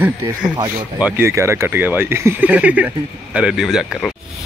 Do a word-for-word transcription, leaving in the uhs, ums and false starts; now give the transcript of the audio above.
Test तो खा के बताइए। बाकी ये कह रहा है कट गए भाई। अरे नहीं मजाक कर रहा हूँ।